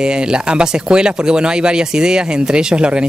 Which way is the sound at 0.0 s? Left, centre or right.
Centre.